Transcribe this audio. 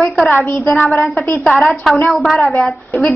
करावी, जनावरांसाठी चारा छावण्या उभाराव्यात.